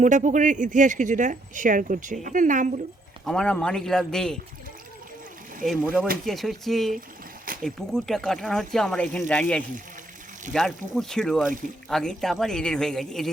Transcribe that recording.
মোটা পুকুরের ইতিহাস কিছুটা শেয়ার করছি। আপনার নাম বলুন। আমার নাম মানিকলাল দে। এই মোটামুটি ইতিহাস হচ্ছে, এই পুকুরটা কাটানো হচ্ছে, আমরা এখানে দাঁড়িয়ে আছি। যার পুকুর ছিল আর কি আগে, তারপর এদের হয়ে গেছে, এদের।